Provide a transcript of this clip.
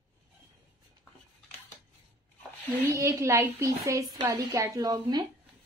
यही एक light piece है इस वाली कैटलॉग में।